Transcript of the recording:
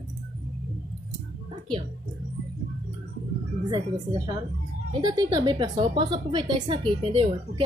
Tá aqui, ó. Me diz aí o que vocês acharam. Ainda tem também, pessoal, eu posso aproveitar isso aqui, entendeu? É porque